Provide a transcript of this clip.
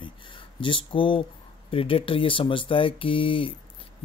जिसको प्रीडेटर ये समझता है कि।